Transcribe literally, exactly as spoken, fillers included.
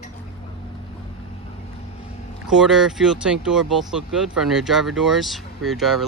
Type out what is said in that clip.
Quarter, fuel tank door both look good. Front and rear driver doors, rear driver.